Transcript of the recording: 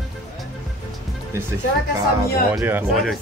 Tem certificado. Será que essa minha... Olha.